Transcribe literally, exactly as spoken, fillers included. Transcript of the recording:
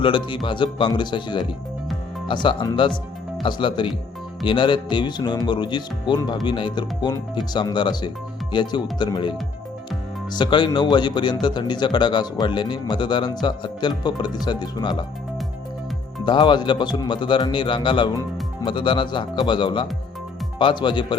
लढत ही भाजप काँग्रेस अशी झाली असा अंदाज असला तरी येणाऱ्या तेवीस नोव्हेंबर रोजीच कोण भावी नाही तर कोण फिक्स आमदार असेल याचे उत्तर मिळेल. सकाळी नऊ वाजेपर्यंत थंडीचा कडाका वाढल्याने मतदारांचा अत्यल्प प्रतिसाद दिसून आला. दहा वाजल्यापासून मतदारांनी रांगा लावून मतदानाचा हक्क बजावला. पाच वाजेपर्यंत.